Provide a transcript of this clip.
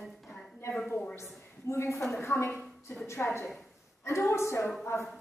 Never bores, moving from the comic to the tragic, and also of